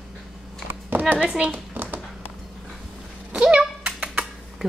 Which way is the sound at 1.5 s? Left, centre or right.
Right.